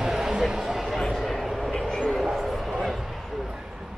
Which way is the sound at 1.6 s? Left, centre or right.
Centre.